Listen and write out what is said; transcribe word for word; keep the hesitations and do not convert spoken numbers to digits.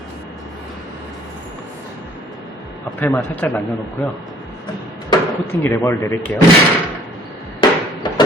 앞에만 살짝 남겨놓고요. 코팅기 레버를 내릴게요.